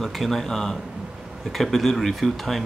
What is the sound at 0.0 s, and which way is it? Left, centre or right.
Speech, centre.